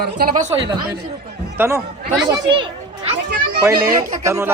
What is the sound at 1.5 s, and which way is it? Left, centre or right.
A child's voice, centre.